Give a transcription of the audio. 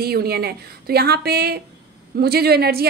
Union है। तो यहाँ पे मुझे जो एनर्जी